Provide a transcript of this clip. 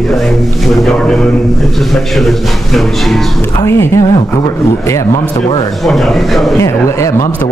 Anything with y'all are doing, just make sure there's no issues. Oh yeah, no, yeah, mum's the word. Yeah, mum's the